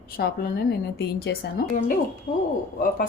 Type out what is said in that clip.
షాప్లోనే నేను తీయించేసాను. చూడండి, ఉప్పు.